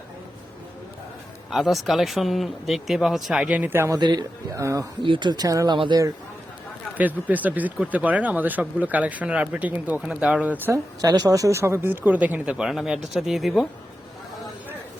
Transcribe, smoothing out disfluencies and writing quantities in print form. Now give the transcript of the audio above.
Others collection দেখতে বা হচ্ছে আইডিয়া নিতে আমাদের ইউটিউব চ্যানেল, আমাদের ফেসবুক পেজটা ভিজিট করতে পারেন। আমাদের সবগুলো কালেকশনের আপডেটই কিন্তু ওখানে দেওয়া রয়েছে। চাইলে সরাসরি শপে ভিজিট করে দেখে নিতে পারেন। আমি অ্যাড্রেসটা দিয়ে দিব।